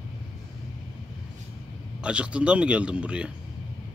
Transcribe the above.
Acıktığında mı geldin buraya?